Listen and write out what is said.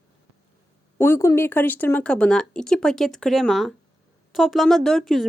Uygun bir karıştırma kabına 2 paket krema, toplamda 400